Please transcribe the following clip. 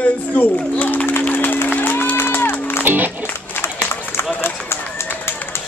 School.